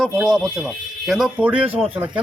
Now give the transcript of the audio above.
Follow up হচ্ছে না? কেন কোঅর্ডিনেশন হচ্ছে না? কেন?